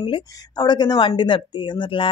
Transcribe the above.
അവിടെയൊക്കെ ഒന്ന് വണ്ടി നിർത്തി ഒന്ന്.